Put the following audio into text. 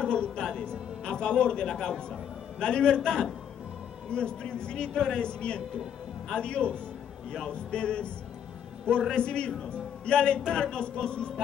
Voluntades a favor de la causa. La libertad. Nuestro infinito agradecimiento a Dios y a ustedes por recibirnos y alentarnos con sus palabras.